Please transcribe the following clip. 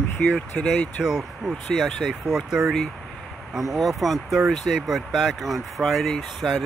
Here today till, let's see, I say 4:30. I'm off on Thursday, but back on Friday, Saturday.